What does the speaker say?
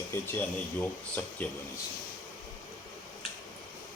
શકે છે અને યોગ શક્ય બને છે.